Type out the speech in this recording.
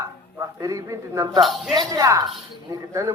పెరిగిపోయిందంతా. ఏంటిరా? నీకు.